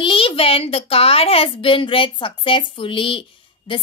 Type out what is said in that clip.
Only when the card has been read successfully, the